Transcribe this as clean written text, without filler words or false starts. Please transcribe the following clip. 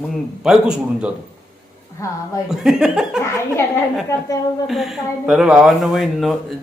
मग बायको सोडून जातो. हा, बायको. काय येड्यावानी करताय उगाच, काय नाही. तर भावांनो बहिणींनो.